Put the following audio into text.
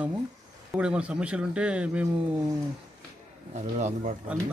కూడా ఏమైనా సమస్యలు ఉంటే మేము అందుబాటులో.